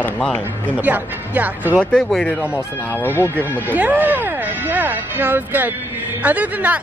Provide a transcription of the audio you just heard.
In line in the park. Yeah. So they're like, they waited almost an hour. We'll give them a good ride. Yeah. No, it was good. Other than that,